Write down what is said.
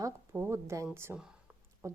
По денцю.